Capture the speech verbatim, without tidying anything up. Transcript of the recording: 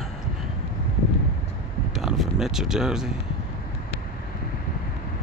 Donovan Mitchell jersey.